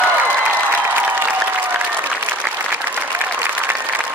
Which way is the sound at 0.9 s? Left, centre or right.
Right.